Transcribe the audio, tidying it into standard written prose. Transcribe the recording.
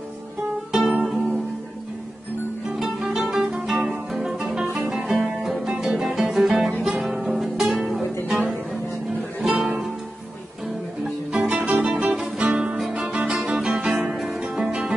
(no speech)